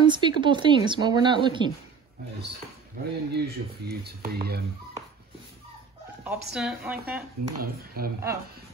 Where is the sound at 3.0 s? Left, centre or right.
Right.